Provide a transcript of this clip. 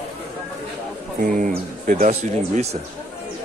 Com um pedaço de linguiça.